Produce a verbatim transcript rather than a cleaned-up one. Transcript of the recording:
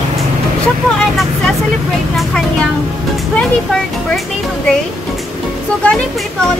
Siya po ay nagse-celebrate ng kanyang twenty-third birthday today. So galing po ito.